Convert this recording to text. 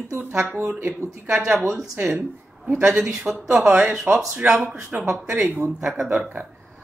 কিন্তু ঠাকুর এ পুথিকার যা বলছেন, এটা যদি সত্য হয়, সব শ্রীরামকৃষ্ণ ভক্তের এই গুণ থাকা দরকার।